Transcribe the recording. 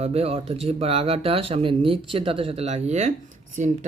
হবে, অর্থাৎ জিহ্বার আগাটা সামনে নিচের দাঁতের সাথে লাগিয়ে সিনটা।